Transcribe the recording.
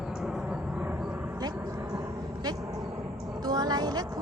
เล็ก เล็ก ตัวอะไรเล็ก